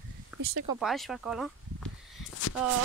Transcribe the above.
Niște copaci pe acolo.